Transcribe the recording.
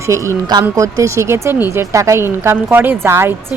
সে income করতে শিখেছে, নিজের টাকায় ইনকাম করে, যা ইচ্ছে।